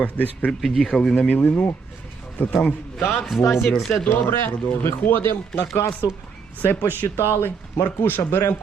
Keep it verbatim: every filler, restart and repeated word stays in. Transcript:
Десь при- під'їхали на мілину, то там Так, Стасік, воблер. Все Так, добре. продовжуємо. Виходимо на касу, все посчитали. Маркуша, беремо.